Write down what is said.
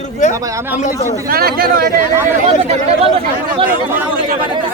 না, কেন? এটা বলবে কেন? এটা বলবে কেন?